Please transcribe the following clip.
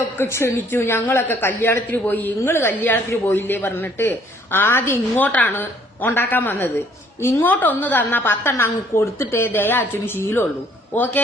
ഒക്കെ ക്ഷണിച്ചു, ഞങ്ങളൊക്കെ കല്യാണത്തിന് പോയി, നിങ്ങൾ കല്യാണത്തിന് പോയില്ലേ പറഞ്ഞിട്ട് ആദ്യം ഇങ്ങോട്ടാണ് ഉണ്ടാക്കാൻ വന്നത്. ഇങ്ങോട്ടൊന്ന് തന്നാ 10 എണ്ണം അങ്ങ് കൊടുത്തിട്ടേ ദയാ അച്ഛന് ശീലമുള്ളൂ. ഓക്കെ.